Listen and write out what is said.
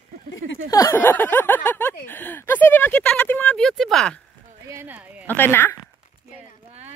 Kasi di makita ang ating mga beauty ba? Oh, ayan na, ayan. Okay na? Ayan.